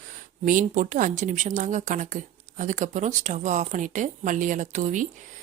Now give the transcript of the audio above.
மீன் போட்டு 5 நிமிஷம் தாங்க கணக்கு. அதுக்கப்புறம் ஸ்டவ் ஆஃப் பண்ணிவிட்டு மல்லி இலை தூவி.